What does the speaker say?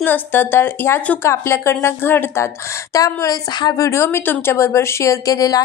नसतं, तर ह्या चुका आपल्याकडनं घडतात. त्यामुळेच हा व्हिडिओ मी तुमच्याबरोबर शेअर केलेला.